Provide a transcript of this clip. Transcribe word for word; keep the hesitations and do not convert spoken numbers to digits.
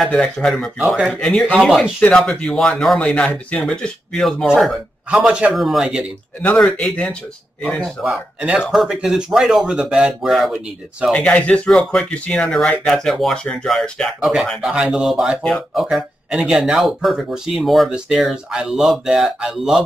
That extra headroom if you Okay. want to. And you, and you can How much? sit up if you want. Normally not hit the ceiling, but it just feels more Sure. open. How much headroom am I getting? Another eight inches. Eight inches up Okay, wow. there. And that's So. perfect because it's right over the bed where I would need it. So, And guys, just real quick, you're seeing on the right, that's that washer and dryer stackable behind okay, behind the little bifold. Yep. Okay. And again, now perfect. We're seeing more of the stairs. I love that. I love